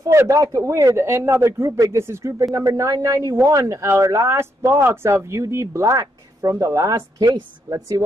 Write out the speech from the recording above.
Back with another group break. This is group break number 991, our last box of UD Black from the last case. Let's see what